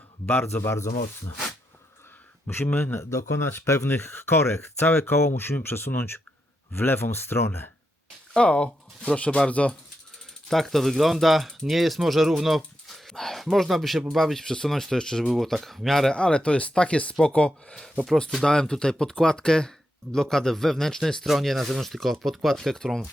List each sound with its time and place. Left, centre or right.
0.4 s speech: left
2.7 s speech: left
3.0 s speech: left
3.8 s speech: left
5.9 s speech: left
8.3 s speech: centre
10.5 s speech: centre
15.2 s speech: centre
16.1 s speech: left
18.3 s speech: centre
21.2 s speech: centre